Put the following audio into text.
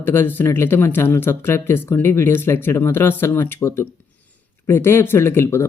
కొత్తగా చూస్తున్నట్లయితే మన ఛానల్ సబ్స్క్రైబ్ చేసుకోండి. వీడియోస్ లైక్ చేయడం మాత్రం అస్సలు మర్చిపోద్దు. ఇప్పుడైతే ఎపిసోడ్లోకి వెళ్ళిపోదాం.